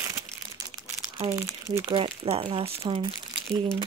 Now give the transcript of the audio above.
I regret that last time eating.